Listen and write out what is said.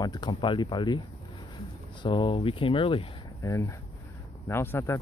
Want to come 빨리 빨리. So we came early, and now it's not that.